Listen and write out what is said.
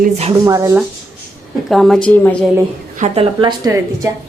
झाडू मारायला. कामाची मजा आली. हाताला प्लास्टर आहे तिच्या.